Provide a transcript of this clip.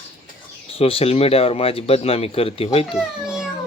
Social मीडियावर माझी बदनामी करते होय तू?